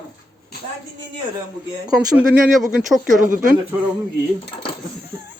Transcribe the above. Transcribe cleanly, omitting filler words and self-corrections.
Ben dinleniyorum bugün. Komşum dinleniyor bugün, çok yoruldu dün. Ben de çorabımı giyeyim.